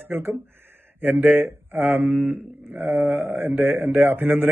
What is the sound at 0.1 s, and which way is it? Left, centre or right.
Speech, right.